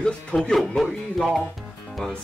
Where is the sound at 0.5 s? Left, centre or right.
Centre.